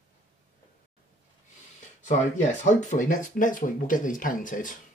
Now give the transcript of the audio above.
So yes, hopefully next week we'll get these painted.